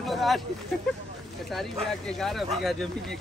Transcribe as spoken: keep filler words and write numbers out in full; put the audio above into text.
खेसारी भैया के ग्यारह बीघा जमीन।